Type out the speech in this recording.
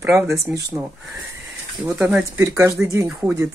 Правда смешно. И вот она теперь каждый день ходит.